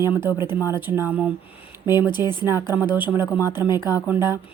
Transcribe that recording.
వినయముతో బ్రతిమాలుచున్నాము. మేము చేసిన అక్రమ దోషములకు మాత్రమే కాకుండా.